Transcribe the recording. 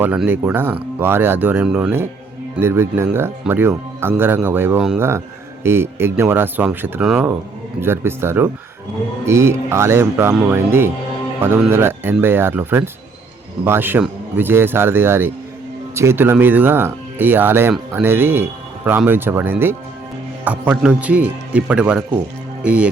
అన్నీ కూడా వారి ఆధ్వర్యంలోనే నిర్విఘ్నంగా మరియు అంగరంగ వైభవంగా ఈ యజ్ఞవరాహస్వామి క్షేత్రంలో జరిపిస్తారు. ఈ ఆలయం ప్రారంభమైంది 1986లో ఫ్రెండ్స్. భాష్యం విజయసారథి గారి చేతుల మీదుగా ఈ ఆలయం అనేది ప్రారంభించబడింది. అప్పటి నుంచి ఇప్పటి వరకు ఈ